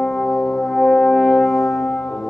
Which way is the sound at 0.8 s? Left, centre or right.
Centre.